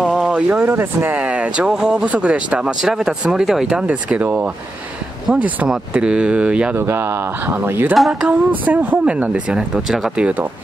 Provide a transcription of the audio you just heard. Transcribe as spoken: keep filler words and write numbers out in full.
いろいろですね、情報不足でした。まあ、調べたつもりではいたんですけど、本日泊まってる宿が、あの、湯田中温泉方面なんですよね、どちらかというと。